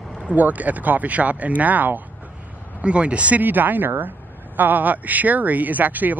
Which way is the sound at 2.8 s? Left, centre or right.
Right.